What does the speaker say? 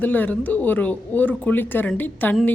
அதிலிருந்து ஒரு குழிக்கரண்டி தண்ணி.